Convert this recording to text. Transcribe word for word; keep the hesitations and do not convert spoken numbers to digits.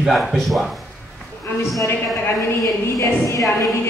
Pessoal. Ami sore kata kami ini ya líder sira, ami líder.